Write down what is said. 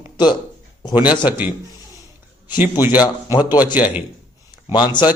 होण्यासाठी ही पूजा महत्त्वाची आहे. माणसा.